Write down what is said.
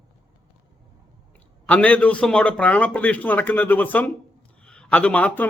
അന്നേ ദിവസം അവിടെ പ്രാണപ്രതിഷ്ഠ നടക്കുന്ന ദിവസം അത് മാത്രം.